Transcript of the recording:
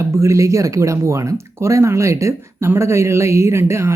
ടബുകളിലേക്ക് ഇറക്കി വിടാൻ പോവുകയാണ്. കുറേ നാളായിട്ട് നമ്മുടെ കയ്യിലുള്ള ഈ രണ്ട്